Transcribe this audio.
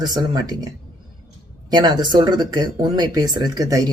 அதை சொல்ல மாட்டீங்க. ஏன்னா அதை சொல்றதுக்கு, உண்மை பேசுறதுக்கு தைரியம்.